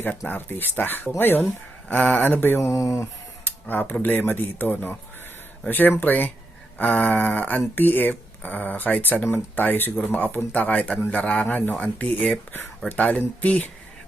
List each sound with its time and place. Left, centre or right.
0.3 s speech: left
1.9 s speech: centre
2.6 s speech: left
3.0 s speech: left